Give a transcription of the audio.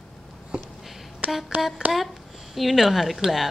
Clap, clap, clap. You know how to clap.